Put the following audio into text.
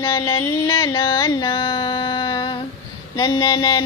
Na na na na na na na.